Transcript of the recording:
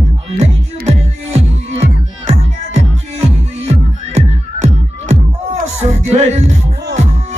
I'll make you believe I got the key. Oh, so get in the car.